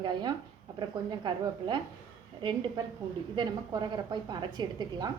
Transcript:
வெங்காயம், அப்புறம் கொஞ்சம் கருவேப்பிலை, 2 பல் பூண்டு. இதை நம்ம கொரகொரப்பாக இப்போ அரைச்சி எடுத்துக்கலாம்.